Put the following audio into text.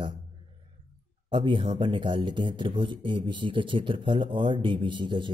अब यहाँ पर निकाल लेते हैं त्रिभुज ABC का क्षेत्रफल और DBC का।